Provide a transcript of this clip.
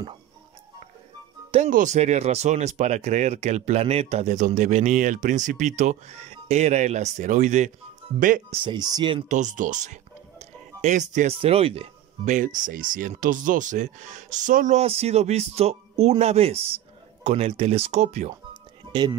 Tengo serias razones para creer que el planeta de donde venía el Principito era el asteroide B612. Este asteroide B612 solo ha sido visto una vez con el telescopio en